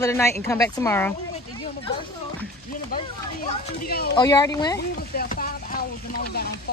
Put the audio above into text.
Tonight and come back tomorrow. We went to Universal Studios. Oh, you already went? We was there 5 hours and only got on.